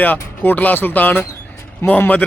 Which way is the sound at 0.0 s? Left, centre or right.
Left.